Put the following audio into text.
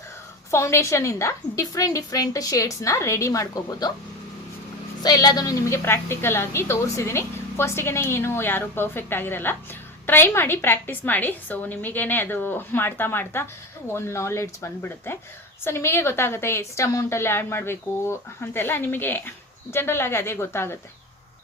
ಫೌಂಡೇಶನಿಂದ different different ಶೇಡ್ಸ್ನ ready ಮಾಡ್ಕೋಬೋದು. So ಎಲ್ಲದನ್ನು ನಿಮಗೆ ಪ್ರಾಕ್ಟಿಕಲ್ ಆಗಿ ತೋರಿಸಿದ್ದೀನಿ. ಫಸ್ಟಿಗೆ ಏನು ಯಾರು ಪರ್ಫೆಕ್ಟ್ ಆಗಿರಲ್ಲ. ಟ್ರೈ ಮಾಡಿ, ಪ್ರಾಕ್ಟೀಸ್ ಮಾಡಿ. ಸೊ ನಿಮಗೇನೆ ಅದು ಮಾಡ್ತಾ ಮಾಡ್ತಾ ಓನ್ ನಾಲೆಡ್ಜ್ ಬಂದ್ಬಿಡುತ್ತೆ. ಸೊ ನಿಮಗೆ ಗೊತ್ತಾಗುತ್ತೆ ಎಷ್ಟು ಅಮೌಂಟಲ್ಲಿ ಆ್ಯಡ್ ಮಾಡಬೇಕು ಅಂತೆಲ್ಲ. ನಿಮಗೆ ಜನರಲ್ ಆಗಿ ಅದೇ ಗೊತ್ತಾಗುತ್ತೆ.